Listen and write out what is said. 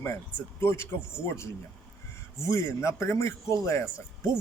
Це точка входження. Ви на прямих колесах по